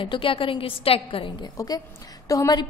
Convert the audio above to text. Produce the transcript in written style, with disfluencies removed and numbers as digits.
तो क्या करेंगे, स्टैक करेंगे। ओके, तो हमारी